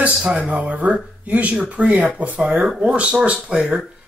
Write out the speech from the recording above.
This time, however, use your preamplifier or source player